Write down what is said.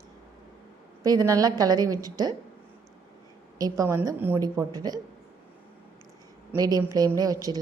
இப்போ இது நல்லா கிளறி விட்டுட்டு இப்போ வந்து மூடி போட்டுட்டு மீடியம் ஃப்ளேம்லேயே.